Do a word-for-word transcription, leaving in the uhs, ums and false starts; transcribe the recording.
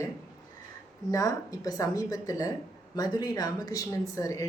நான் இப்போ சமீபத்தில் மதுரை ராமகிருஷ்ணன் சார்.